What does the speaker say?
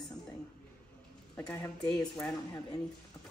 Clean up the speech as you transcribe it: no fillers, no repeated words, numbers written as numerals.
Something. Like I have days where I don't have any.